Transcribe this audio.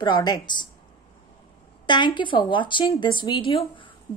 products. Thank you for watching this video.